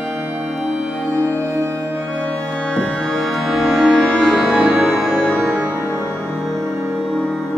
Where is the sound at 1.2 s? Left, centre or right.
Right.